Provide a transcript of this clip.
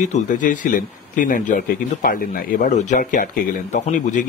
তুলতে চেয়েছিলেন clean and জার্কে, কিন্তু পারলেন না। এবারও জার্কে আটকে গেলেন। তখনই বুঝে।